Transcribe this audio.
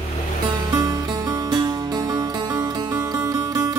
(no speech)